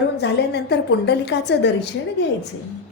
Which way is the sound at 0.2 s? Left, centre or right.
Left.